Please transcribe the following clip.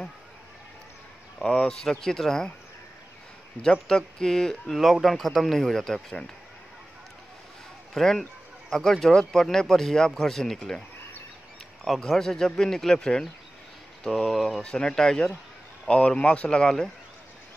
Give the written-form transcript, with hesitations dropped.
और सुरक्षित रहें जब तक कि लॉकडाउन ख़त्म नहीं हो जाता है। फ्रेंड अगर ज़रूरत पड़ने पर ही आप घर से निकलें, और घर से जब भी निकले फ्रेंड तो सैनिटाइज़र और मास्क लगा लें।